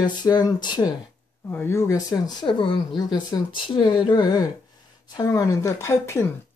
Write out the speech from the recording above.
6SN7, 6SN7, 6SN7을 사용하는데 8핀.